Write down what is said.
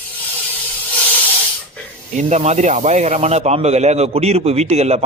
இந்த மாதிரி அபாயகரமான பாம்புகளை உங்க குடியிருப்பு வீட்டுகளில்.